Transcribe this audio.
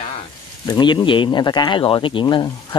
Đừng có dính gì, người ta cá rồi cái chuyện đó.